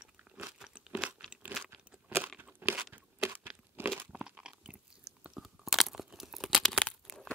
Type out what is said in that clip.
(no speech)